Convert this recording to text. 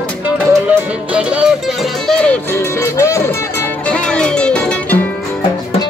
Con los integrados parranderos, sí señor. ¡Uy!